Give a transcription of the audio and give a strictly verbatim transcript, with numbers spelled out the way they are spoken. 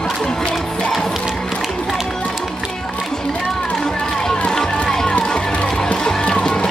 Fucking princess. I can tell you love me too, and you know I'm right. Right.